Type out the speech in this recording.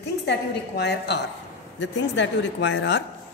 Things that you require are.